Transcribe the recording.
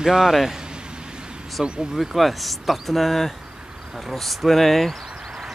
Gare jsou obvykle statné rostliny.